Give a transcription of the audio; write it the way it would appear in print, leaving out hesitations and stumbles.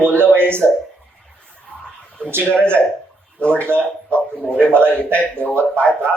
बोललं पाहिजे सर, तुमची गरज आहे. मी म्हटलं, डॉक्टर मोरे मला येत आहेत, वर काय त्रास.